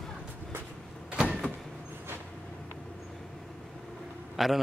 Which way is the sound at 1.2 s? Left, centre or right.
Centre.